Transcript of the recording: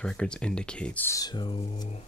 Records indicate. So.